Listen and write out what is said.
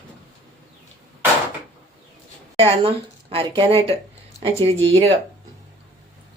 എന്നാൽ അരയ്ക്കാനായിട്ട് ഇച്ചിരി ജീരകം.